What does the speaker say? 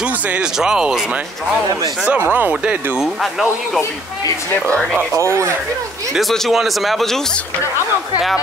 Juice in his drawers, man. Something wrong with that dude. I know he gonna be itching and burning. Oh, this what you wanted? Some apple juice? No, I want crab.